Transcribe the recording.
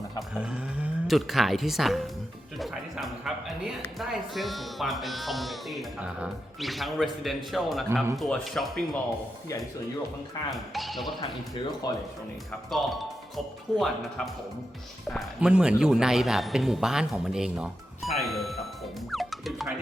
นะครับผม จุดขายที่ 3 จุดขายที่3นะครับ อันเนี้ยได้sense ของความเป็น community นะครับ อ่าฮะ มีทั้ง residential นะครับ ตัว shopping mall ที่ใหญ่ที่สุดในยุโรปข้างๆ แล้วก็ทาง Imperial College ตรงนี้ครับ ก็ครบถ้วนนะครับผม มันเหมือนอยู่ในแบบเป็นหมู่บ้านของมันเองเนาะ ใช่เลยครับผมจุดขาย